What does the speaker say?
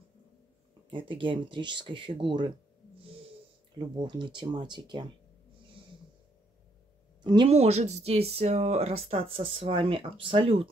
Этой геометрической фигуры любовной тематики. Не может здесь расстаться с вами абсолютно.